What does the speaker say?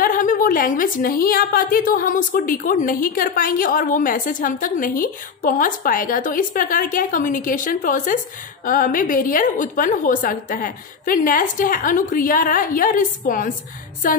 अगर हमें वो लैंग्वेज नहीं आ पाती तो हम उसको डिकोड नहीं कर पाएंगे और वो मैसेज हम तक नहीं पहुंच पाएगा। तो इस प्रकार क्या है, कम्युनिकेशन प्रोसेस में बैरियर उत्पन्न हो सकता है। फिर नेक्स्ट है अनुक्रिया या रिस्पॉन्स।